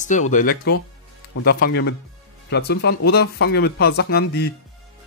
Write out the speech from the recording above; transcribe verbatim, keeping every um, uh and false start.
Oder Elektro. Und da fangen wir mit Platz fünf an. Oder fangen wir mit ein paar Sachen an, die